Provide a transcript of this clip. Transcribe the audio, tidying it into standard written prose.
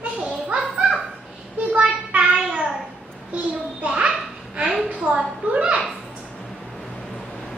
The hare was fast. He got tired. He looked back and thought to rest.